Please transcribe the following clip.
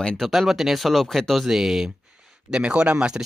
En total va a tener solo objetos de mejora más.